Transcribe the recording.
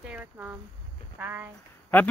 Day with Mom. Bye. Happy.